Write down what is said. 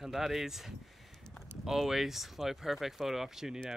And that is always my perfect photo opportunity now.